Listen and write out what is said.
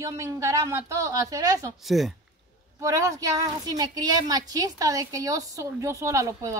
Yo me encaramo a todo, a hacer eso. Sí. Por eso es que así me crié machista de que yo sola lo puedo.